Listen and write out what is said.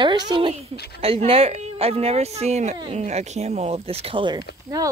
I've never seen a camel of this color. No.